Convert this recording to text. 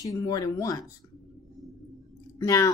You more than once. Now,